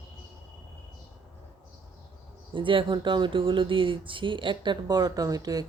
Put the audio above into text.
যে এখন টমেটোগুলো দিয়ে দিচ্ছি, একটা বড় টমেটো।